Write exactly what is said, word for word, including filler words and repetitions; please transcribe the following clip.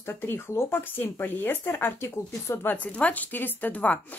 три хлопок, семь полиэстер, артикул пятьсот двадцать два четыреста два.